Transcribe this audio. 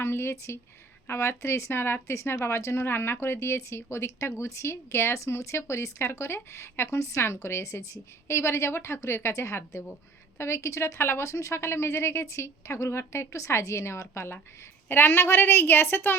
সামলিয়েছি। আবার তৃষ্ণার আর তৃষ্ণার বাবার জন্য রান্না করে দিয়েছি। ওদিকটা গুছিয়ে গ্যাস মুছে পরিষ্কার করে এখন স্নান করে এসেছি। এইবারে যাব ঠাকুরের কাছে হাত দেবো। তবে কিছুটা থালা বাসন সকালে মেজে রেখেছি, ঠাকুর ঘরটা একটু সাজিয়ে নেওয়ার পালা। রান্নাঘরের এই গ্যাসে তো।